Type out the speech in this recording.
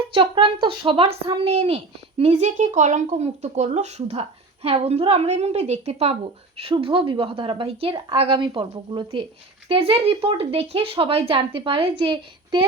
চক্রান্ত সবার সামনে এনে নিজেকে কলঙ্ক মুক্ত করলো সুধা। হ্যাঁ বন্ধুরা, আমরা এমনটাই দেখতে পাবো শুভ বিবাহ ধারাবাহিকের আগামী পর্বগুলোতে। তেজের রিপোর্ট দেখে সবাই জানতে পারে যে তেজ।